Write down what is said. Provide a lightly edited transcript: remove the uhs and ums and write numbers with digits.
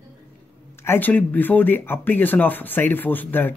Actually, before the application of side force, the